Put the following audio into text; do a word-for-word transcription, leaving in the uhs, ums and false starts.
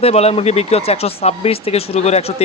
Broiler মুরগি বিক্রি হচ্ছে একশো ছাব্বিশ থেকে শুরু করে একশো।